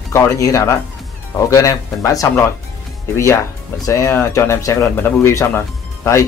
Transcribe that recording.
Coi nó như thế nào đó. Ok anh em, mình bán xong rồi. Thì bây giờ mình sẽ cho anh em xem cái đội hình mình đã build xong rồi. Đây.